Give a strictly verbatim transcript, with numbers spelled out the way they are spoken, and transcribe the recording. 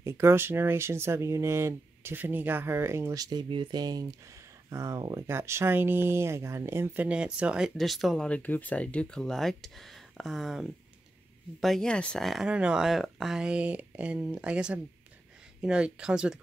a Girls' Generation subunit. Tiffany got her English debut thing. Uh, we got SHINee. I got an Infinite. So I, there's still a lot of groups that I do collect. Um, but yes, I, I don't know. I, I, and I guess I'm, you know, it comes with